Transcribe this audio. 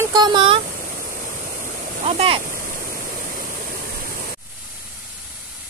Come or back.